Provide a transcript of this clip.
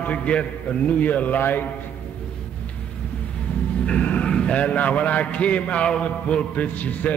To get a New Year light. And when I came out of the pulpit, she said,